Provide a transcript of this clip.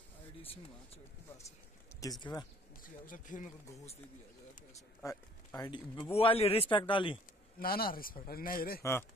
ID से मार के पास। किसके पास? उसे फिर मेरे को घूस दे दिया पैसा। आईडी वो वाली रिस्पेक्ट वाली। ना ना, रिस्पेक्ट नहीं रे। हाँ।